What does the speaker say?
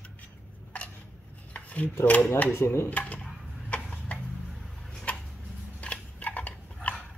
Ini drawernya di sini.